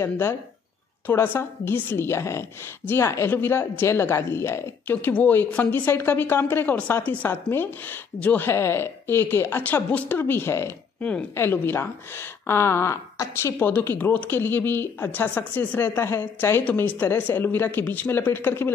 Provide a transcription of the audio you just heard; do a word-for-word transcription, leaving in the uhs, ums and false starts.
अंदर थोड़ा सा घिस लिया है। जी हाँ, aloe vera gel लगा लिया है, क्योंकि वो एक फंगीसाइड का भी काम करेगा और साथ ही साथ में जो है एक अच्छा बूस्टर भी है। एलोवेरा अच्छे पौधों की ग्रोथ के लिए भी अच्छा सक्सेस रहता है। चाहे तो मैं इस तरह से एलोवेरा के बीच में लपेट करके भी।